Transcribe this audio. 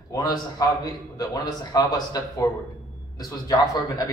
One of the Sahaba stepped forward. This was Ja'far bin Abi.